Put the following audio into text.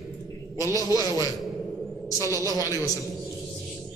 والله آواه صلى الله عليه وسلم.